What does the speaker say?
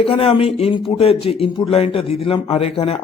এখানে আমি ইনপুটের যে ইনপুট লাইনটা দিয়ে দিলাম, আর এখানে।